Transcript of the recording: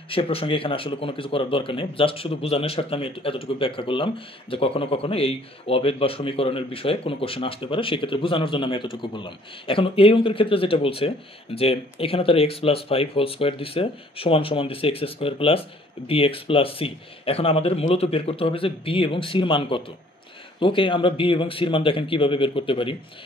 সে প্রসঙ্গে এখানে আসলে কোনো কিছু করার দরকার নেই, জাস্ট শুধু বোঝানোর স্বার্থে আমি এতটুকু ব্যাখ্যা করলাম যে কখনো কখনো এই অভেদ বা সমীকরণের বিষয়ে কোনো কোশ্চেন আসতে পারে, সেক্ষেত্রে বোঝানোর জন্য আমি এতটুকু বললাম। এখন এই অঙ্কের ক্ষেত্রে যেটা বলছে যে এখানে তারা x plus 5 whole square দিছে, সমান সমান দিছে x square plus b x plus c। এখন আমাদের মূলত বের করতে হবে যে বি এবং সির মান কত। ওকে, আমরা বি এবং সির মান দেখেন কিভাবে বের করতে পারি।